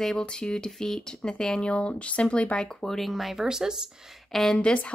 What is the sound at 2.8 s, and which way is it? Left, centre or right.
Speech, centre.